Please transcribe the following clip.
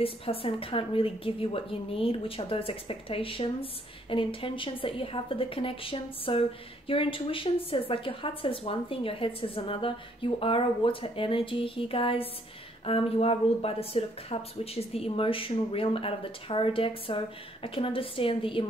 This person can't really give you what you need, which are those expectations and intentions that you have for the connection. So your intuition says, like your heart says one thing, your head says another. You are a water energy here, guys. You are ruled by the Suit of Cups, which is the emotional realm out of the tarot deck. So I can understand the